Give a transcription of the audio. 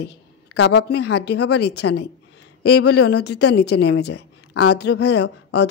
কাবাব মে হাড্ডি হবার ইচ্ছা নেই। এই বলে অনুদ্রিতা নিচে নেমে যায়। আদ্র ভাইয়াও।